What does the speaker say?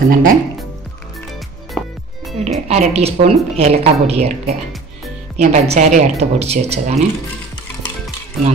ഒരു അര ടീസ്പൂൺ ഏലക്കാ പൊടി ചേർക്കുക. ഞാൻ പഞ്ചസാര ചേർത്ത് പൊടിച്ച് വെച്ചതാണ്.